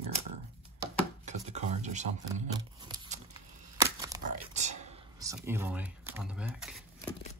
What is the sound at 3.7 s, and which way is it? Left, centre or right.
Crumpling, centre.